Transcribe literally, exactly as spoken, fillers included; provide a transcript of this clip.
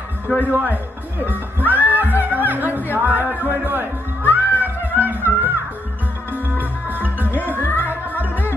ช่วยด้วย ช่วยด้วย นี่ถึงไหนกลับมาดูนี่